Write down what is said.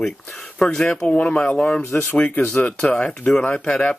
Week. For example, one of my alarms this week is that I have to do an iPad app.